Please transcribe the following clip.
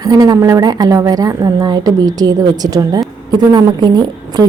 അങ്ങനെ നമ്മളിവിടെ അലോവേര നന്നായിട്ട് ബീറ്റ് ചെയ്ത് വെച്ചിട്ടുണ്ട്. ഇത് നമുക്കിനി